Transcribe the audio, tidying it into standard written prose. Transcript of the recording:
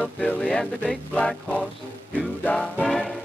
Filly and the big black horse, doo-dah.